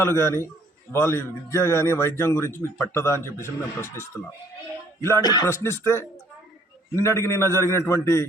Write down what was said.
కానీ వాళ్ళ విద్య కానీ వైద్యం గురించి మీకు పట్టదా అని చెప్పేసి మేము ప్రశ్నిస్తున్నాం. ఇలాంటి ప్రశ్నిస్తే నిన్నటికి నిన్న జరిగినటువంటి